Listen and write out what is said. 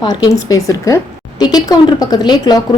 Parking space இருக்குது. Ticket counter பக்கத்துலேயே clock.